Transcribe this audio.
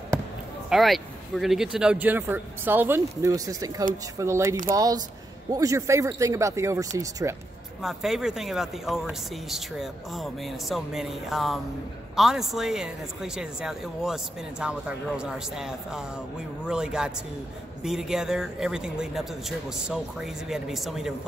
All right, we're going to get to know Jennifer Sullivan, new assistant coach for the Lady Vols. What was your favorite thing about the overseas trip? My favorite thing about the overseas trip, oh man, so many. Honestly, and as cliche as it sounds, it was spending time with our girls and our staff. We really got to be together. Everything leading up to the trip was so crazy. We had to be so many different